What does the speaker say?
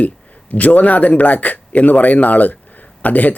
Jonathan black എന്ന് പറയുന്ന ആൾ അദ്ദേഹത്തിന്.